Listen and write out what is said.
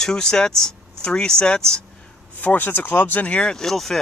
2 sets, 3 sets, 4 sets of clubs in here, it'll fit.